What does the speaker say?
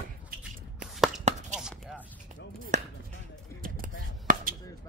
Oh my gosh. Don't move, because I'm trying to aim at the crab.